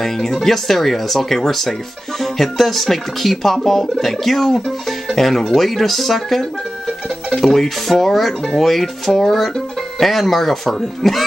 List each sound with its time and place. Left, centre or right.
0.0 s speech: centre